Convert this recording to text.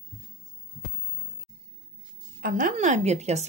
А нам на обед я с